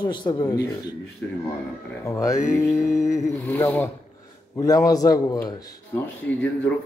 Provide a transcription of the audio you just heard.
Ще събереш? Нищо, нищо не мога да направя. Ама и голяма, голяма загуба беше. Снощи един друг.